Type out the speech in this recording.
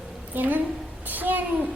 얘는 TN.